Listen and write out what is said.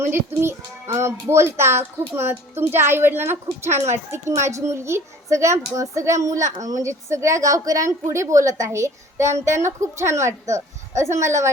म्हणजे तुम्ही बोलता खूप, तुमच्या आईवडिलांना खूप छान वाटते की माझी मुलगी सगळ्या सगळ्या म्हणजे सगळ्या गावकऱ्यांपुढे बोलत आहे, त्यांना खूप छान वाटतं असं मला वाटतं.